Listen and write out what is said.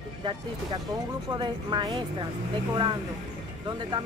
Artística con un grupo de maestras decorando, donde también.